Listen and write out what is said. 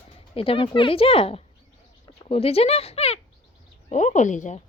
এটা আমার কলিজা, কলিজা না, ও কলিজা।